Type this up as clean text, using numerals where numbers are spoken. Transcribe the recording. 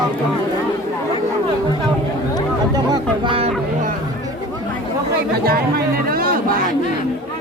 เจ้าว่าข่อยว่า ขยายไม่ได้เด้อบาดนี้